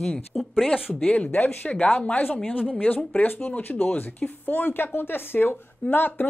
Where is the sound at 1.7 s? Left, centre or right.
Left.